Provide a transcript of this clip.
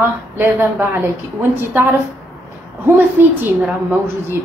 لا ذنب عليك، وانت تعرف هما ثنيتين راهم موجودين.